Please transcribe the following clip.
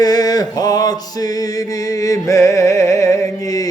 확실히 맹이.